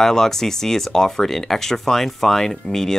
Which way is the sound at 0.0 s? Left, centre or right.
Centre.